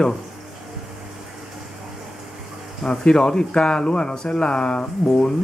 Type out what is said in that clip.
Khi đó thì K lúc này nó sẽ là 4.